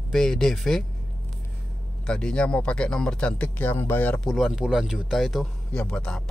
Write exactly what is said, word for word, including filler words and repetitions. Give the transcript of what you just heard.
P D V. Tadinya mau pakai nomor cantik yang bayar puluhan-puluhan juta itu, ya buat apa?